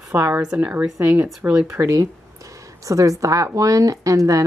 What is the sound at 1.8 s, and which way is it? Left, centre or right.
Speech, right.